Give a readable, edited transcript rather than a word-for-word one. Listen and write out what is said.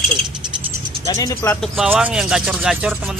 Dan ini pelatuk bawang yang gacor-gacor teman-teman.